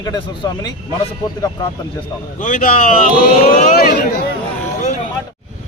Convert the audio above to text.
వెంకటేశ్వర స్వామిని మనస్ఫూర్తిగా ప్రార్థన చేస్తాము. గోవిందా.